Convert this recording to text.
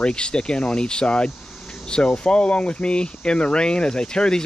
Rake stick in on each side. So follow along with me in the rain as I tear these